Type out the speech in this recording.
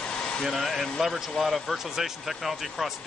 And leverage a lot of virtualization technology across the